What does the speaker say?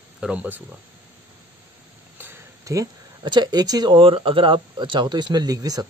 Rhombus हुआ, ठीक है। अच्छा एक चीज़ और, अगर आप चाहो तो इसमें लिख भी सकते।